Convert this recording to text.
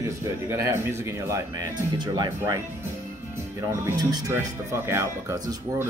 Is good. You gotta have music in your life, man, to get your life right. You don't want to be too stressed the fuck out because this world